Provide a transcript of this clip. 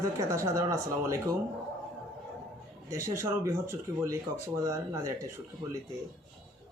ক্রেতা সাধারণ, আসসালামু আলাইকুম। দেশের সর্ববৃহৎ শুটকিপল্লী কক্সবাজার নাজিরহাটের শুটকিপল্লীতে।